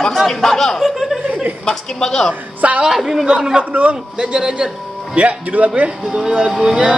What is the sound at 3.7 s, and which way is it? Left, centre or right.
Speech, right.